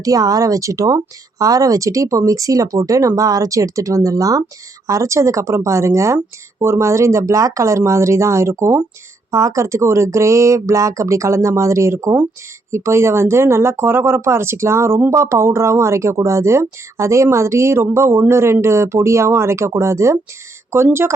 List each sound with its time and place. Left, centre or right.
0.0 s speech: right